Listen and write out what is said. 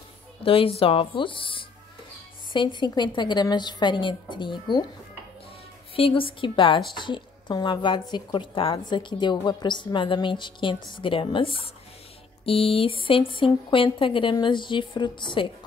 2 ovos, 150 gramas de farinha de trigo, figos quibaste, estão lavados e cortados, aqui deu aproximadamente 500 gramas, e 150 gramas de fruto seco.